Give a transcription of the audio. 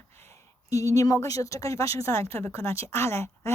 I nie mogę się doczekać Waszych zadań, które wykonacie, ale